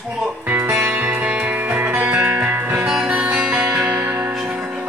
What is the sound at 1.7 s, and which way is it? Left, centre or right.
Music, right.